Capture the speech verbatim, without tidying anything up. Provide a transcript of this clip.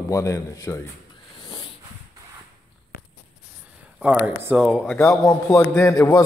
One in and show you. All right, so I got one plugged in. It was